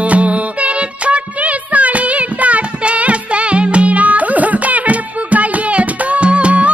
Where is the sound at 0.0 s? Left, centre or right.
Right.